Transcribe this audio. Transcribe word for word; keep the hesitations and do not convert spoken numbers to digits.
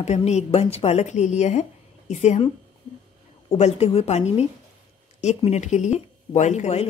यहाँ पे हमने एक बंच पालक ले लिया है। इसे हम उबलते हुए पानी में एक मिनट के लिए बॉईल करेंगे।